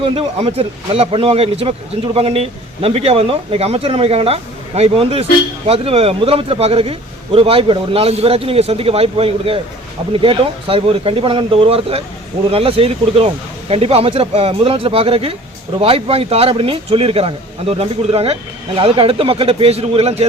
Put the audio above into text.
வந்து அமைச்சர் நல்லா பண்ணுவாங்க, நிச்சயமாக செஞ்சு கொடுப்பாங்கன்னு நம்பிக்கையாக வந்தோம். இன்னைக்கு அமைச்சர் என்ன பண்ணிருக்காங்கன்னா, நாங்கள் இப்போ வந்து பார்த்துட்டு முதலமைச்சரை பார்க்கறதுக்கு ஒரு வாய்ப்பு வேணும், ஒரு 4-5 பேராச்சும் நீங்கள் சந்திக்க வாய்ப்பு வாங்கி கொடுங்க அப்படின்னு கேட்டோம். சார், இப்போ ஒரு கண்டிப்பாக நாங்கள் இந்த ஒரு வாரத்தில் ஒரு நல்ல செய்தி கொடுக்குறோம், கண்டிப்பாக அமைச்சரை முதலமைச்சரை பார்க்கறதுக்கு ஒரு வாய்ப்பு வாங்கி தாரேன் அப்படின்னு சொல்லியிருக்கிறாங்க. அந்த ஒரு நம்பிக்கை கொடுக்குறாங்க. நாங்கள் அதுக்கு அடுத்து மக்கள்கிட்ட பேசிட்டு ஊரெல்லாம் சேர்ந்து.